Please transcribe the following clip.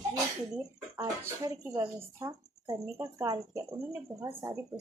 के लिए आरक्षण की व्यवस्था करने का कार्य किया। उन्होंने बहुत सारी।